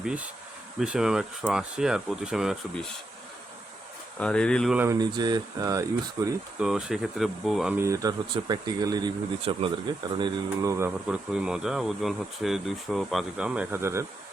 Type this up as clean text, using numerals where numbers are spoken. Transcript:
20, 20 mm 180 আর 25 mm 120। আর এই রিলগুলো আমি নিজে ইউজ করি, তো সেক্ষেত্রে আমি এটার হচ্ছে প্র্যাকটিক্যালি রিভিউ দিচ্ছি আপনাদেরকে, কারণ এই রিলগুলো ব্যবহার করে খুবই মজা। ওজন হচ্ছে 205 গ্রাম 1000-এর।